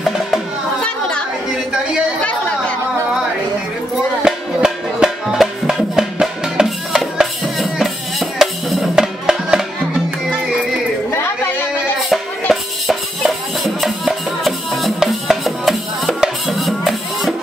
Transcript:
Thiruthanigai.